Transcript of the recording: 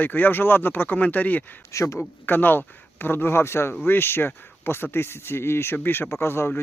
Я вже ладно про коментарі, щоб канал продвигався вище по статистиці і щоб більше показав.